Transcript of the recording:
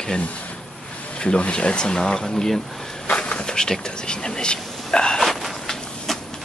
Erkennen. Ich will auch nicht allzu nah rangehen. Da versteckt er sich nämlich.